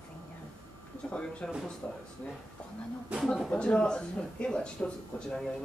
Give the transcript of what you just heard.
こちら影武者のポスターですね。こんなに大きいあとこちらは絵が一つこちらにあります。